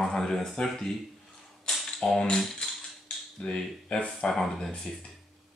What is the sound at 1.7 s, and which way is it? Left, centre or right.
Mechanisms, centre.